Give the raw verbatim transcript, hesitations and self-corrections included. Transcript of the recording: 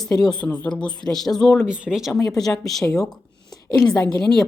Gösteriyorsunuzdur bu süreçte. Zorlu bir süreç ama yapacak bir şey yok. Elinizden geleni yapın.